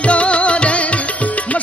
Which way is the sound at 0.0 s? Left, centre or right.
Left.